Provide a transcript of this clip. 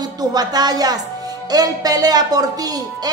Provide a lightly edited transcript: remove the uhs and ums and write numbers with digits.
En tus batallas. Él pelea por ti.